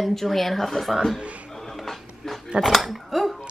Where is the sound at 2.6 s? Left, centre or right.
Centre.